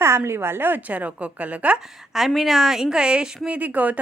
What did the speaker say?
Family వాళ్ళే వచ్చారు ఒక్కొక్కరుగా. I mean ఇంకా యష్మిది గౌతమ్.